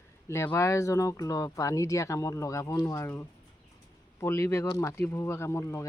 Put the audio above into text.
Labour এজনক পানী দিয়া কামত লগাব নোৱাৰোঁ, পলিবেগত মাটি ভৰোৱা কামত লগাই।